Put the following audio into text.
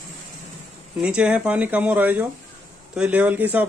नीचे है पानी कम हो रहा है जो, तो ये लेवल के हिसाब।